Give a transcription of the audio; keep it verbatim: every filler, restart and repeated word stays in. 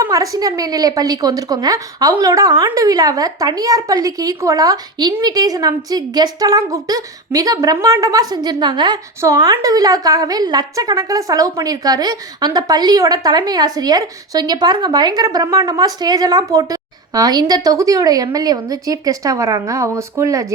அரசினர் மேல்நிலை பள்ளிக்கு வந்திருக்கோங்க. அவங்களோட ஆண்டு விழாவை தனியார் பள்ளிக்கு ஈக்குவலாக இன்விடேஷன் அமைச்சு கெஸ்டெல்லாம் கூப்பிட்டு மிக பிரம்மாண்டமாக செஞ்சுருந்தாங்க. ஸோ ஆண்டு விழாவுக்காகவே லட்சக்கணக்கில் செலவு பண்ணியிருக்காரு அந்த பள்ளியோட தலைமை ஆசிரியர். ஸோ இங்கே பாருங்கள், பயங்கர பிரம்மாண்டமாக ஸ்டேஜெல்லாம் போட்டு இந்த தொகுதியோட எம்எல்ஏ வந்து சீஃப் கெஸ்ட்டாக வராங்க. அவங்க ஸ்கூலில்.